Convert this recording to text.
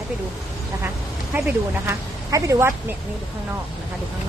ให้ไปดูนะคะ ให้ไปดูนะคะ ให้ไปดูว่าเนี่ยนี่ดูข้างนอกนะคะ ดูข้างนอก